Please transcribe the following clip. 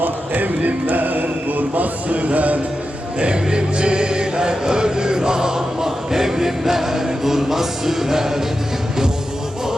Devrimler durmaz sürer. Devrimciler ölür ama devrimler durmaz sürer.